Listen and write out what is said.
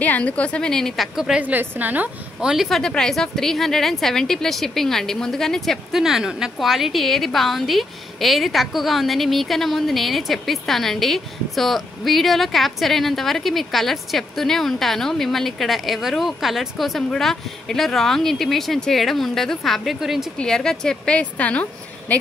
అందుకోసమే నేను తక్కువ ప్రైస్లో ఇస్తున్నాను. Only for the price of 370 plus shipping అండి. ముందుగానే చెప్తున్నాను, నా క్వాలిటీ ఏది బాగుంది ఏది తక్కువగా ఉందని మీకన్నా ముందు నేనే చెప్పిస్తానండి. సో వీడియోలో క్యాప్చర్ అయినంత వరకు మీకు కలర్స్ చెప్తూనే ఉంటాను. మిమ్మల్ని ఇక్కడ ఎవరు కలర్స్ కోసం కూడా ఇట్లా రాంగ్ ఇంటిమేషన్ చేయడం ఉండదు. ఫ్యాబ్రిక్ గురించి క్లియర్గా చెప్పే ఇస్తాను.